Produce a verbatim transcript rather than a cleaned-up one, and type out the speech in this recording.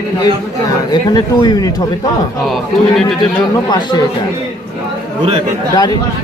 এখানে two unit হবে তো, টু ইউনিটের জন্য পাশে এটা। ঘুরে। ডাইরেক্ট।